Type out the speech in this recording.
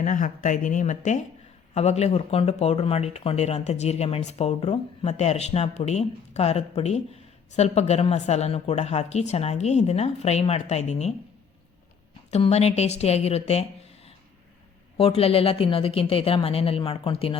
ಹಾಕ್ತಾಯಿದ್ದೀನಿ. ಮತ್ತು ಆವಾಗಲೇ ಹುರ್ಕೊಂಡು ಪೌಡ್ರ್ ಮಾಡಿಟ್ಕೊಂಡಿರೋಂಥ ಜೀರಿಗೆ ಮೆಣಸು ಪೌಡ್ರು ಮತ್ತು ಅರಿಶಿನ ಪುಡಿ, ಖಾರದ ಪುಡಿ, ಸ್ವಲ್ಪ ಗರಂ ಮಸಾಲನೂ ಕೂಡ ಹಾಕಿ ಚೆನ್ನಾಗಿ ಇದನ್ನು ಫ್ರೈ ಮಾಡ್ತಾಯಿದ್ದೀನಿ. ತುಂಬಾ ಟೇಸ್ಟಿಯಾಗಿರುತ್ತೆ. ಹೋಟ್ಲಲ್ಲೆಲ್ಲ ತಿನ್ನೋದಕ್ಕಿಂತ ಈ ಥರ ಮನೆಯಲ್ಲಿ ಮಾಡ್ಕೊಂಡು ತಿನ್ನೋದು.